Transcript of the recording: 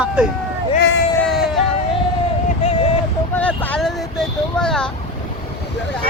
ए, अरे, तो बघा चालत येतोय तो बघा.